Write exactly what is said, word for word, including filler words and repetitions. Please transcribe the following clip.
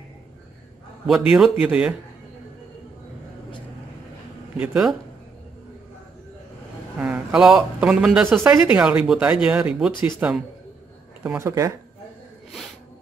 Buat di root gitu ya. Gitu. Nah, kalau teman-teman udah selesai sih tinggal reboot aja, reboot sistem. Kita masuk ya.